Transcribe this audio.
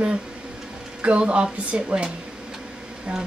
Go the opposite way. Now.